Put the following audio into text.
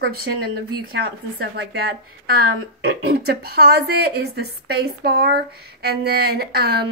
Description and the view counts and stuff like that. To pause it is the space bar, and then